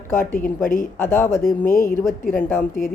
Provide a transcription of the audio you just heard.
நாட்காட்டியின்படி, அதாவது மே 22ஆம் தேதி.